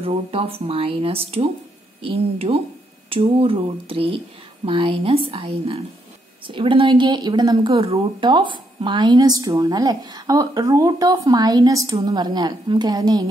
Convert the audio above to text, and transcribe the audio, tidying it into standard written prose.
Root of -2 into 2 root 3 minus I എന്നാണ്. So ഇവിടെ നോക്കിയേ, ഇവിടെ നമുക്ക് റൂട്ട് ഓഫ് -2 ആണ് അല്ലേ? അപ്പോൾ റൂട്ട് ഓഫ് -2 എന്ന് പറഞ്ഞാൽ നമുക്ക് അതിനെ